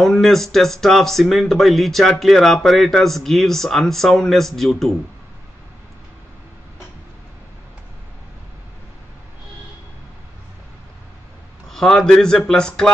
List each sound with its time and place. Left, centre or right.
0.0 s speech: centre
11.7 s speech: centre